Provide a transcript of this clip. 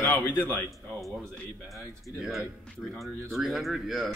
No, we did like, oh, what was it, 8 bags? We did like 300 yesterday. 300, yeah.